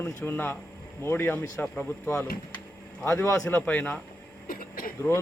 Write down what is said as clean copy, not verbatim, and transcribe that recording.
నుంచి ఉన్న మోడీ, అమిత్ షా ప్రభుత్వాలు ఆదివాసుల పైన.